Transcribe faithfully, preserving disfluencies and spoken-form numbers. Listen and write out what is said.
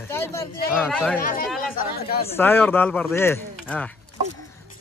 हाँ, चाय चाय और दाल पड़ते है। हाँ।